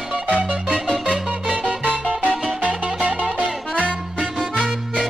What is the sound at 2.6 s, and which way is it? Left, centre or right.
Music, right.